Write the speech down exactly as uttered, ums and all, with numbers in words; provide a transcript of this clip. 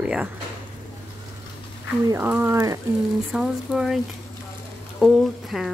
We are in Salzburg Old Town.